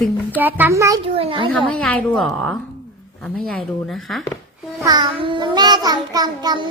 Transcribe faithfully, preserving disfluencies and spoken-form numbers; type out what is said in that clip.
เดี๋ยวทำให้ดูนะ เอาทำให้ยายดูเหรอ ทำให้ยายดูนะคะ ทำแม่ทำกำกำ。